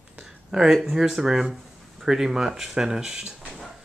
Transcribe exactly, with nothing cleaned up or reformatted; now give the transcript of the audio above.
All right, here's the room. Pretty much finished.